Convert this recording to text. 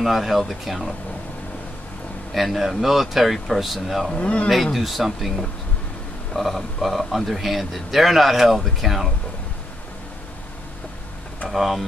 Not held accountable. And military personnel, when they do something underhanded, they're not held accountable.